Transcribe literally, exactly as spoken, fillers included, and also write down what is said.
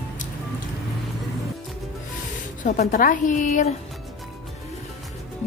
Suapan terakhir.